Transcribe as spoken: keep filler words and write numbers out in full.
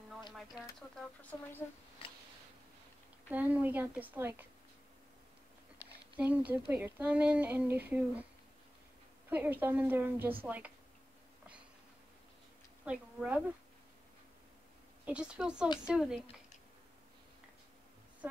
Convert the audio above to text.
Annoy my parents with that for some reason. Then we got this like thing to put your thumb in, and if you put your thumb in there and just like like rub, it just feels so soothing. So.